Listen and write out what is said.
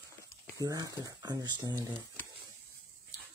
You have to understand it.